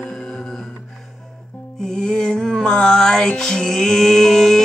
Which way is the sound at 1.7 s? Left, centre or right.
Centre.